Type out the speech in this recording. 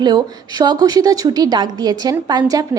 হলেও স্বঘোষিত ছুটির ডাক দিয়েছেন পাঞ্জাব।